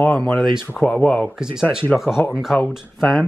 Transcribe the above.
Eye on one of these for quite a while because it's actually like a hot and cold fan.